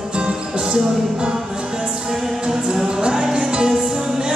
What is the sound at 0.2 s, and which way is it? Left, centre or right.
Music, right.